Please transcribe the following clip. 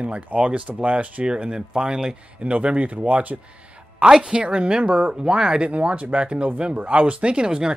In like August of last year, and then finally in November you could watch it. I can't remember why I didn't watch it back in November. I was thinking it was going to